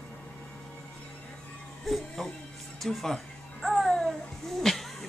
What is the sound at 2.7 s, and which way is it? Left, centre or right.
Babbling, centre.